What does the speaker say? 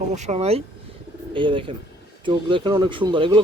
সমস্যা নাই। এই যে দেখেন চোখ দেখেন অনেক সুন্দর। এগুলো।